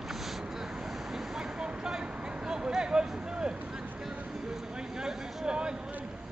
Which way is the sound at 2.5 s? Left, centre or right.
Centre.